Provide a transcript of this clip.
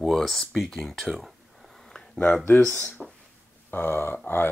Was speaking to. Now this I